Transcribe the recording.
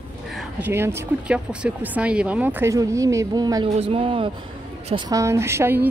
J'ai eu un petit coup de cœur pour ce coussin, il est vraiment très joli, mais bon, malheureusement, ça sera un achat unique.